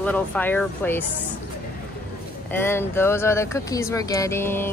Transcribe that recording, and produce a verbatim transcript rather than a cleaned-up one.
Little fireplace. And those are the cookies we're getting.